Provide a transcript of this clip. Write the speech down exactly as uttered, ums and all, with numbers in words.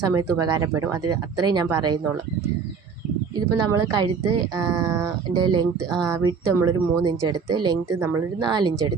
സമയത്ത് ഉപകാരപ്പെടും. അത് അത്രേ ഞാൻ പറയുന്നുള്ളൂ. ഇതിപ്പോൾ നമ്മൾ കഴുത്ത് ന്റെ ലെങ്ത്ത് വിഡ്ത്ത് നമ്മളൊരു മൂന്നിഞ്ച് എടുത്ത് ലെങ്ത്ത് നമ്മളൊരു നാലിഞ്ച് എടുത്ത്.